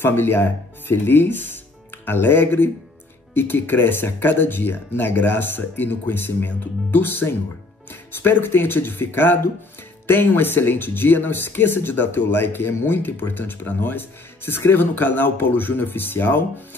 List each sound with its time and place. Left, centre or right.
0.0 s speech: left